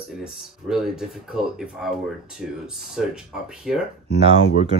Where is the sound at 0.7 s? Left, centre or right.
Centre.